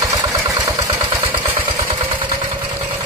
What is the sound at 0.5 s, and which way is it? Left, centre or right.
Vehicle, right.